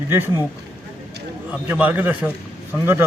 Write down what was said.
देशमुख, आमचे मार्गदर्शक, संघटक.